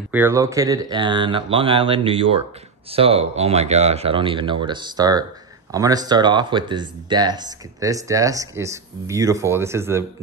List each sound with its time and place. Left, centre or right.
0.1 s speech: centre